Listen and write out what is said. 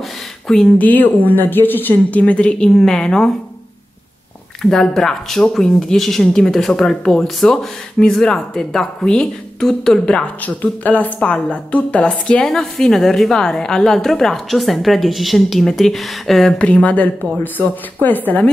Quindi un 10 cm in meno dal braccio, quindi 10 cm sopra il polso. Misurate da qui tutto il braccio, tutta la spalla, tutta la schiena, fino ad arrivare all'altro braccio sempre a 10 cm prima del polso. Questa è la